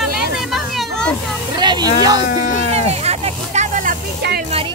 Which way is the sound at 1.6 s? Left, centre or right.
Centre.